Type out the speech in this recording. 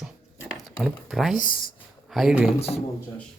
মানে price high range. 50।